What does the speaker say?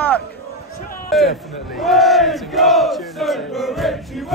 Definitely a shooting opportunity.